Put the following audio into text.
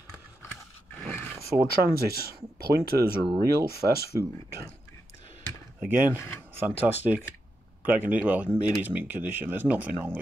Ford Transit, Pointer's Real Fast Food. Again, fantastic, great condition. Well, it is mint condition. There's nothing wrong.